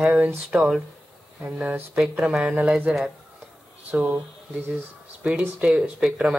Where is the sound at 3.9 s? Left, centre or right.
Centre.